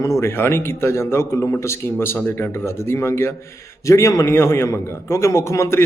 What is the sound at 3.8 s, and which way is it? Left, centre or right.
Speech, left.